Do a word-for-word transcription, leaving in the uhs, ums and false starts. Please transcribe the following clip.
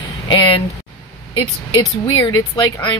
And it's, it's weird. It's like I'm